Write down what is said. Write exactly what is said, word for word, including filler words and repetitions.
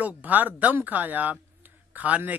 लोग भर दम खाया। खाने।